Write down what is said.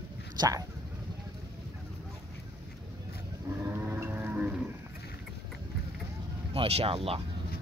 Chai. Masha Allah.